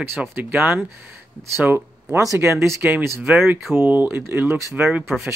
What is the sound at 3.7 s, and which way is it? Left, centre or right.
Speech, right.